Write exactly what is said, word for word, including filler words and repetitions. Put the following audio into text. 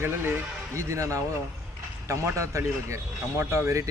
ಗಳಲ್ಲಿ ಈ ದಿನ ನಾವು ಟೊಮೊಟೊ ತಳಿ ಬಗ್ಗೆ, ಟೊಮೊಟೊ ವೆರೈಟಿ.